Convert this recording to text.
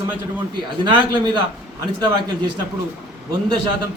సంబంధించినటువంటి అధినాయకుల మీద అనుచిత వ్యాఖ్యలు చేసినప్పుడు 100%